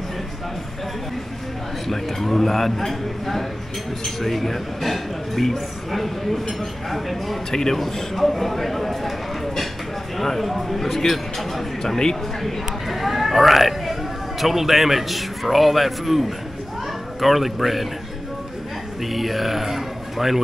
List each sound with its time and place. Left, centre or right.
1.9 s a man's voice: centre
11.8 s a man's voice: centre
12.4 s speech: centre
19.0 s speech: centre